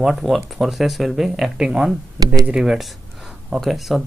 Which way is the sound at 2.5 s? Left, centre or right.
Centre.